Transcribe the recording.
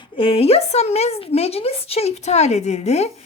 Yasa meclisçe iptal edildi.